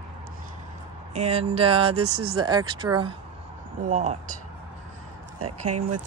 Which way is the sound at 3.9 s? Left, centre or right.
Right.